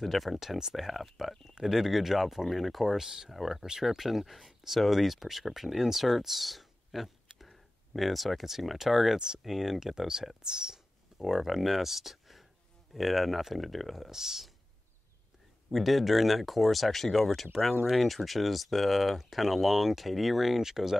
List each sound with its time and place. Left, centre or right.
0.0 s speech: centre
3.3 s speech: centre
14.1 s speech: centre
15.7 s speech: centre